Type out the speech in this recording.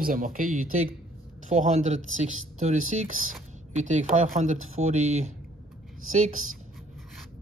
Them, okay? You take 436, you take 546.